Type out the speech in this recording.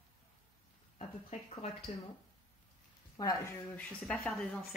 À peu près correctement. Voilà, je sais pas faire des insectes.